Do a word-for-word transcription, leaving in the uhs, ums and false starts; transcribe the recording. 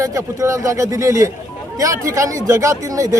यांच्या पुतळ्याला जागा दिलेली आहे. त्या ठिकाणी जगातील नाही.